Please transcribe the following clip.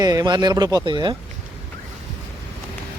మరి నిలబడిపోతాయి.